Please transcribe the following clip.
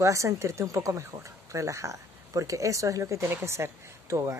Puedas sentirte un poco mejor, relajada, porque eso es lo que tiene que ser tu hogar.